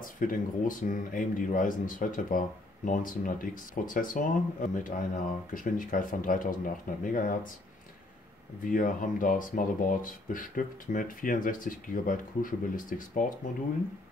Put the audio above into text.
Für den großen AMD Ryzen Threadripper 1900X Prozessor mit einer Geschwindigkeit von 3800 MHz. Wir haben das Motherboard bestückt mit 64 GB Crucial Ballistix Sport Modulen.